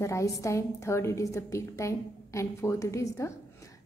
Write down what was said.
The rise time, third it is the peak time, and fourth it is the